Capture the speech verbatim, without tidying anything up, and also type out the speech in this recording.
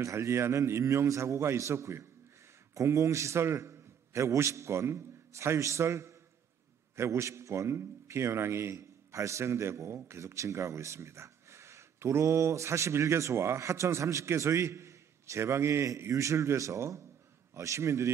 달리하는 인명사고가 있었고요. 공공시설 백오십 건, 사유시설 백오십 건 피해 현황이 발생되고 계속 증가하고 있습니다. 도로 사십일 개소와 하천 삼십 개소의 제방이 유실돼서 시민들이